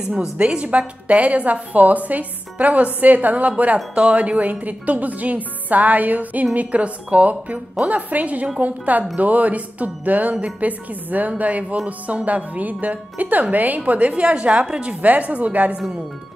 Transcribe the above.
Desde bactérias a fósseis, para você estar no laboratório entre tubos de ensaio e microscópio, ou na frente de um computador estudando e pesquisando a evolução da vida, e também poder viajar para diversos lugares do mundo.